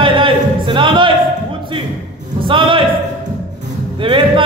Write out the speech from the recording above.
Daj, 17, puci, 18, 19.